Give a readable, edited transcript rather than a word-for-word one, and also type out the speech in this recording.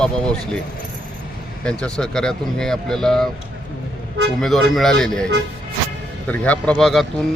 बाबा भोसले यांच्या सहकार्यातून हे आपल्याला उमेदवारी मिळालेली आहे. तर ह्या प्रभागातून.